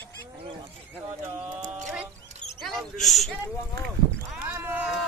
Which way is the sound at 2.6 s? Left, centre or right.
Centre.